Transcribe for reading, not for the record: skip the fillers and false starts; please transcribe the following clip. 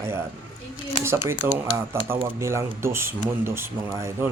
Ayan. Isa po itong tatawag nilang Dos Mundos, mga idol.